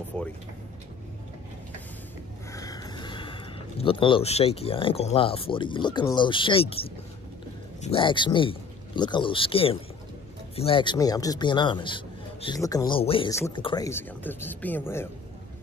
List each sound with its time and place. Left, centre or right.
2.5 s a man's voice: centre